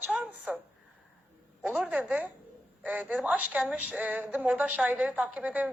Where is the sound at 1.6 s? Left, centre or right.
Right.